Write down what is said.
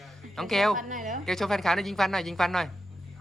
น้องเกล ฟันหน่อยแล้ว เกลโชว์แฟนขาหน่อยยิงฟันหน่อยยิงฟันหน่อย